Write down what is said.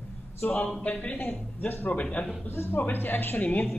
So I'm calculating this probability, and this probability actually means.